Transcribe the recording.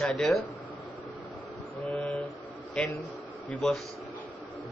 Other, and we both.